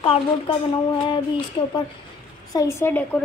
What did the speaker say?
Cardboard का बना हुआ है, अभी इसके ऊपर सही से डेकोरेट।